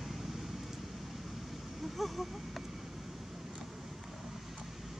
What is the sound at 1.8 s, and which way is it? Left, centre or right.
Vehicle, centre.